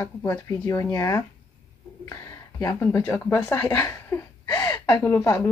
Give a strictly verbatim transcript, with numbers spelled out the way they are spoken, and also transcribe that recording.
Aku buat videonya. Ya ampun, baju aku basah ya. Aku lupa.